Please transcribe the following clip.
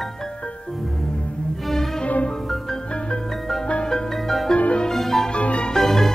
(no speech)